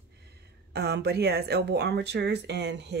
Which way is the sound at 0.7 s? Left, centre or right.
Right.